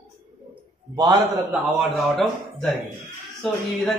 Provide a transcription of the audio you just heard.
Bharat Ratna award రావడం జరిగింది. So ఈ విధంగా.